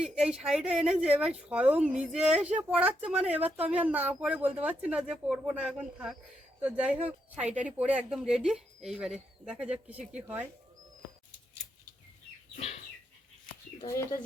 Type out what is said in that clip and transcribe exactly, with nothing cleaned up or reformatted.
এই শাড়িটা এনেছে, এবার স্বয়ং নিজে এসে পরাচ্ছে, মানে এবার তো আমি আর না পরে বলতে পারছি না যে পরবো না, এখন থাক। তো যাই হোক, শাড়িটারি পরে একদম রেডি। এইবারে দেখা যাক কিসে কি হয়। এটা।